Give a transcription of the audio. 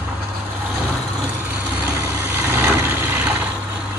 (no speech)